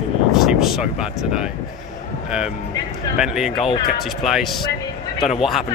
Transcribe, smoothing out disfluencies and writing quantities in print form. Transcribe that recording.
Wolves. He was so bad today. Bentley in goal kept his place. Don't know what happened.